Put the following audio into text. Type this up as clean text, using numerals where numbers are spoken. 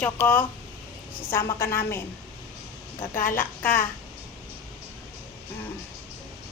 Choco, sasama ka namin. Gagala ka.